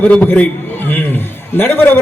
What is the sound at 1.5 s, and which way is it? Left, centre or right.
Speech, left.